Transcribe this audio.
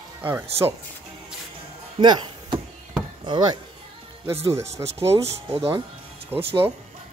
All right, so now, all right, let's do this. Let's close. Hold on. Let's go slow.